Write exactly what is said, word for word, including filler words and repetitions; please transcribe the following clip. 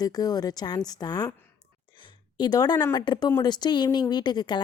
இதுக்கு ஒரு சான்ஸ் தான். இதோட நம்ம ட்ரிப்பு முடிச்சுட்டு ஈவினிங் வீட்டுக்கு கிளம்ப.